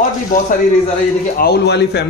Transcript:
और भी बहुत सारी रेजर है। ये देखिए आउल वाली फैमिली।